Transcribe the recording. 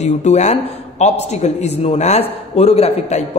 Due to an obstacle is known as orographic type